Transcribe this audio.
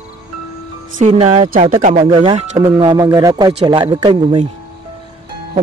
Xin chào tất cả mọi người nhé. Chào mừng mọi người đã quay trở lại với kênh của mình. Hôm